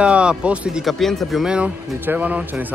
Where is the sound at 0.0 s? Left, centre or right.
Centre.